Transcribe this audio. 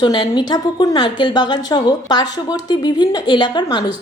নেন মিঠাপুকুর নারকেল বাগান সহ পার্শ্ববর্তী বিভিন্ন এলাকার মানুষ।